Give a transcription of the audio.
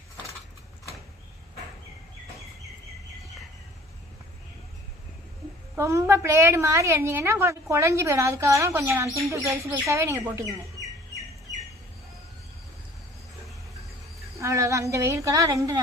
ரொம்ப பிளேடு மாதிரி இருந்தீங்கன்னா கொஞ்சம் குழஞ்சி போயிடும். அதுக்காக தான் கொஞ்சம் நான் துண்டு பெருசு பெருசாகவே நீங்கள் போட்டுக்கோங்க. அவ்வளோதான். இந்த வெயிலுக்கெல்லாம் ரெண்டு.